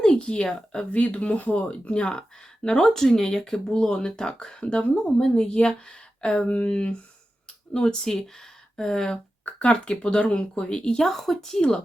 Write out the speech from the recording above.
Є від мого дня народження, яке було не так давно, у мене є ну, ці картки подарункові. І я хотіла.